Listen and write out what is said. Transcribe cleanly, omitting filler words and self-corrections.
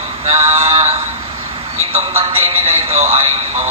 Na itong pandemic na ito ay.